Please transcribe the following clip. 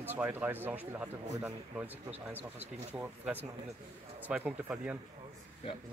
Zwei, drei Saisonspiele hatte, wo wir dann 90 plus 1 noch das Gegentor fressen und zwei Punkte verlieren. Ja.